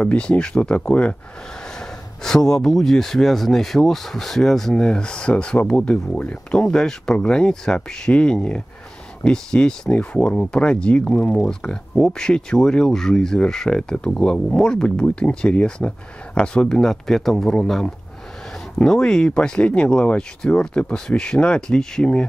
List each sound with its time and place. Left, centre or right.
0.0 s speech: left
6.6 s speech: centre